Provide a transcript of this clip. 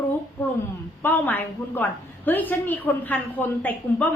รู้กลุ่มเป้าหมายของคุณก่อน เฮ้ย ฉันมีคน1,000 คนแต่กลุ่มเป้า